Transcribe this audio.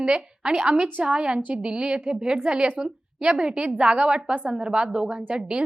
शिंदे आणि अमित शहा यांची दिल्ली येथे भेट झाली असून या भेटीत जागा वाटपासंदर्भात दोघांच्या डील.